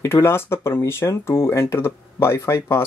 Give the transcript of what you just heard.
It will ask the permission to enter the Wi-Fi password.